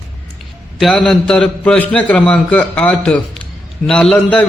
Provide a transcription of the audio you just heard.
त्यानंतर प्रश्न क्रमांक 8. नालंदा.